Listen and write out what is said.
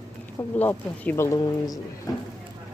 I'll blow up a few balloons.